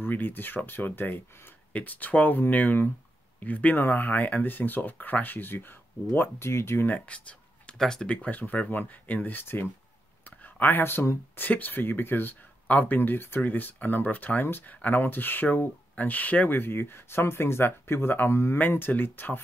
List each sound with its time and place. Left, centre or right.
0.0 s speech: left
7.1 s speech: centre; by 11.4 s left
11.4 s speech: left